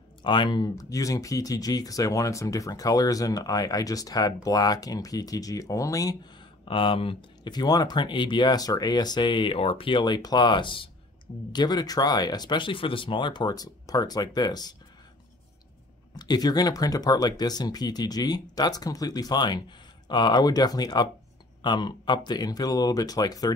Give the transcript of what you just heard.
I'm using PETG because I wanted some different colors and I just had black in PETG only. If you want to print ABS or ASA or PLA Plus, give it a try, especially for the smaller parts like this. If you're going to print a part like this in PETG, that's completely fine. I would definitely up the infill a little bit to like 30.